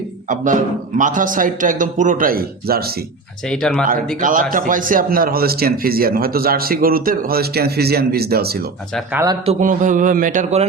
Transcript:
আপনার মাথার সাইডটা একদম পুরোটাই জার্সি। আচ্ছা, এটার মাথার দিকে কালারটা পাইছে আপনার হলস্টেইন ফ্রিজিয়ান, হয়তো জার্সি গরুতে হলস্টেইন ফ্রিজিয়ান বীজ দেওয়া ছিল। আচ্ছা, কালার তো কোনোভাবে ম্যাটার করে।